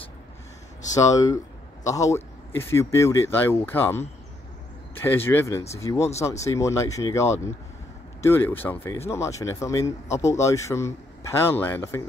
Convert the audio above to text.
So the whole if you build it, they will come, there's your evidence. If you want something to see more nature in your garden, do a little something. It's not much of an effort. I mean, I bought those from Poundland. I think.